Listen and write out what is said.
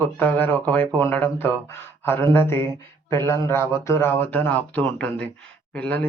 గుప్తా గారు ఒకవైపు ఉండడంతో అరుంధతి పిల్లల్ని రావద్దు రావద్దు అని ఆపుతూ ఉంటుంది. పిల్లలు.